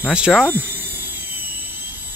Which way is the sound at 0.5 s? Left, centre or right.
Right.